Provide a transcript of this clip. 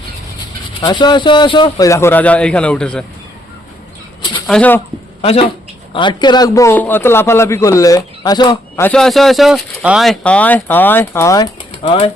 আসো আসো আসো। ওই দেখো রাজা এইখানে উঠেছে। আসো আসো, আটকে রাখবো অত লাফালাফি করলে। আসো আসো আসো আসো, আয় আয় আয় আয় আয়।